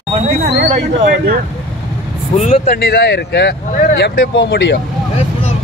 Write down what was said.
வண்டி ஃபுல்லா இது ஆகுது. ஃபுல்லு தண்ணி தான் இருக்கு, எப்படி போக முடியும்?